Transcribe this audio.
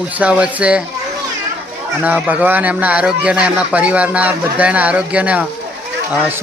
ઉત્સાહ વધશે અને ભગવાન એમના આરોગ્યને, એમના પરિવારના બધાના આરોગ્યને.